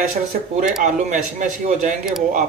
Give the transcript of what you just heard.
Pressure से पूरे आलू मैशी मैशी हो जाएंगे, वो आप।